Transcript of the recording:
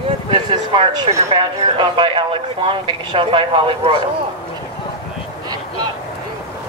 This is Smart Sugar Badger, owned by Alex Longby, shown by Holly Royal.